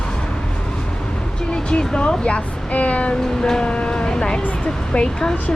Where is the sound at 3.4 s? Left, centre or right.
Left.